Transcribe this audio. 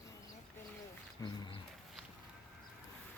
เม็ดเต็มเลย อืม